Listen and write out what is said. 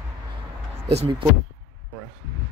Es mi.